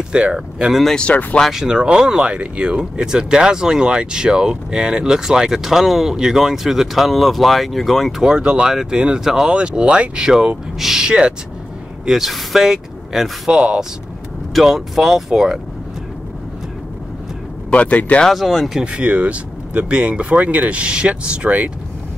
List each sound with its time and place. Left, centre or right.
0.1 s speech: centre
0.9 s speech: centre
1.5 s speech: centre
8.2 s speech: centre
12.1 s speech: centre
17.6 s speech: left
18.2 s speech: centre
18.8 s speech: centre